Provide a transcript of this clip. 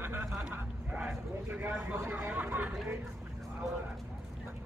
Alright, closer guys, closer guys.